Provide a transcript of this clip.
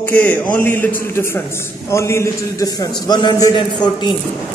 Okay, only little difference. Only little difference. 114.